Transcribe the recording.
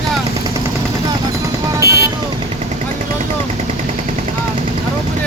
లక్ష్మణ్ కుమార్ అన్న గారు మరి ఈరోజు ధర్మపురి.